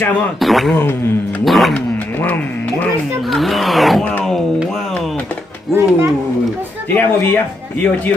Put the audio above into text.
Tiriamo via, io tiro.